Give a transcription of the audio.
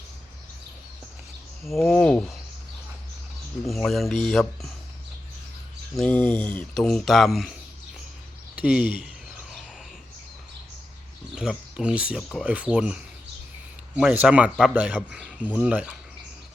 โอ้ ห่ออย่างดีครับ นี่ตรงตาม ที่ ครับตรงนี้เสียบกับ iPhone ไม่สามารถปรับได้ครับ หมุนได้